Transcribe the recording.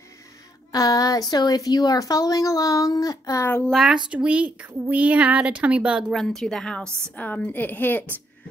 So if you are following along, last week we had a tummy bug run through the house. It hit.